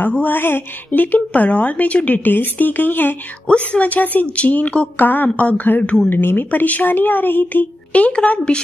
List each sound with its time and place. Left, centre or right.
0.1 s a woman's voice: left
3.4 s a woman's voice: left
6.0 s a woman's voice: left
7.9 s a woman's voice: left